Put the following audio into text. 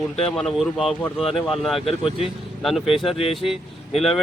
ఉంటే మన ఊరు బాగుపడుతుందని వాళ్ళ నా దగ్గరికి వచ్చి నన్ను ప్రెషర్ చేసి.